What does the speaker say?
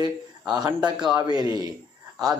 அகண்ட காவேரி.